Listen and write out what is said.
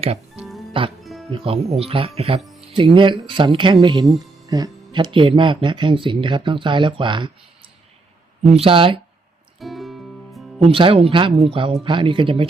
กับตักขององค์พระนะครับ สิงห์เนี่ยสันแข้งได้เห็นนะชัดเจนมากนะแข้งสิงห์นะครับทั้งซ้ายและขวา มุมซ้ายองค์พระมุมขวาองค์พระนี่ก็จะไม่